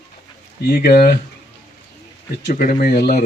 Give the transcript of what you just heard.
ಈಗ ಹೆಚ್ಚು ಕಡಿಮೆ ಎಲ್ಲ.